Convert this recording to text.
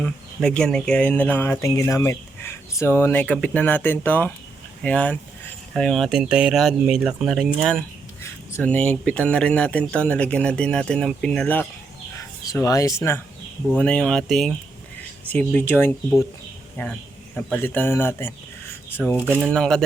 Lagyan eh, kaya yun na lang ating ginamit. So naikabit na natin to. Ayan. So, yung ating tie rod, may lock na rin yan. So naigpitan na rin natin to, nalagyan na din natin ng pinalak. So ayos na. Buo na yung ating CV joint boot. Yan, napalitan na natin. So ganun lang kadali.